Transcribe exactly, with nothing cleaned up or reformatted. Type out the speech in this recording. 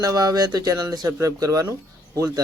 નવા આવ્યા તો ચેનલને સબસ્ક્રાઈબ કરવાનું ભૂલતા.